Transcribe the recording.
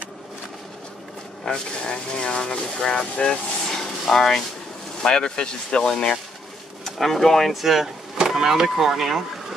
Okay, hang on, let me grab this. Alright, my other fish is still in there. I'm going to come out of the car now.